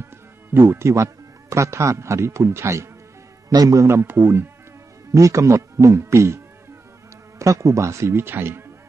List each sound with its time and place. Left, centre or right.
0.5 s a man's voice: right
3.4 s speech: right
5.1 s speech: right